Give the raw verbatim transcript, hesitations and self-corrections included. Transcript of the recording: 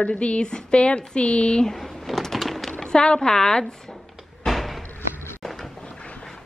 These fancy saddle pads.